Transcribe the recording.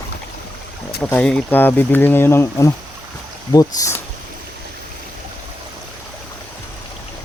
Wala pa tayo ikabibili ngayon ng ano, boots.